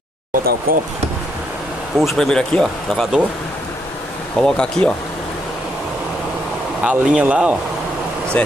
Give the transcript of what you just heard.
Botar o copo. Puxa primeiro aqui, ó, travador. Coloca aqui, ó. A linha lá, ó.